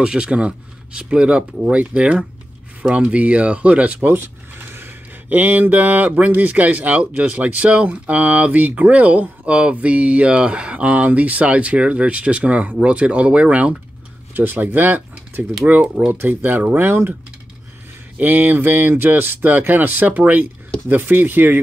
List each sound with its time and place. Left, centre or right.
0.0 s speech: right
5.3 s speech: right
9.5 s speech: right
9.8 s speech: right
14.3 s speech: right
16.1 s speech: right
16.4 s speech: right
18.2 s speech: right